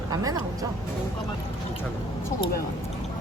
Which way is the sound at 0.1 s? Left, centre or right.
Centre.